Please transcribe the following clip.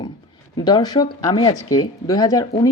দর্শক, আমি আজকে 2019।